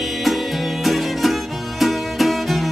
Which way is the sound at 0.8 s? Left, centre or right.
Centre.